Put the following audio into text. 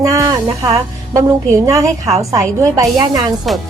หน้านะคะบำรุงผิวหน้าให้ขาวใสด้วยใบย่านางสด